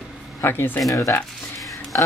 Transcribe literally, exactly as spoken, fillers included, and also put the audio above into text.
How can you say no to that?